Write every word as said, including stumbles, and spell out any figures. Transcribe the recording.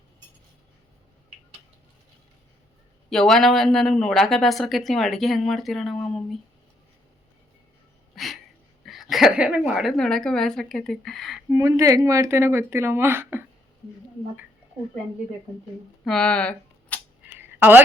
ಯವ್ವ, ನಾವು ನನಗೆ ನೋಡಾಕ ಬ್ಯಾಸರ ಆಕೈತಿ. ನೀವು ಅಡುಗೆ ಹೆಂಗೆ ಮಾಡ್ತೀರ ನಾವ ಮಮ್ಮಿ? ಖರೆ, ನಂಗೆ ಮಾಡೋದು ನೋಡಾಕ ಬ್ಯಾಸರ ಆಕೈತಿ. ಮುಂದೆ ಹೆಂಗೆ ಮಾಡ್ತೇನೋ ಗೊತ್ತಿಲ್ಲಮ್ಮ. ಮತ್ತು ಫ್ಯಾಮ್ಲಿ ಬೇಕಂತೀನಿ. ಹಾಂ, ಅವಾಗ.